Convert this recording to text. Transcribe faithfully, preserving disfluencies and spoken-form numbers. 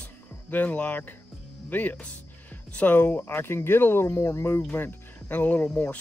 than like this. So I can get a little more movement and a little more.